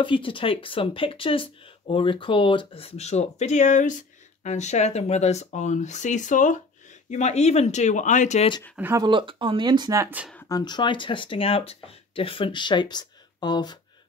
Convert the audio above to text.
Love you to take some pictures or record some short videos and share them with us on Seesaw. You might even do what I did and have a look on the internet and try testing out different shapes of